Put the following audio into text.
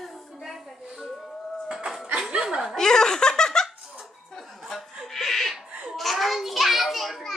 ユーマ。